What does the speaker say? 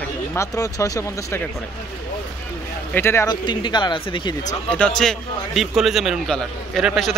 মাত্র 650 টাকা করে। এটারে আরও তিনটি কালার আছে, দেখিয়ে দিচ্ছি। এটা হচ্ছে ডিপ কলেজে মেরুন কালার, এটার প্রাইস।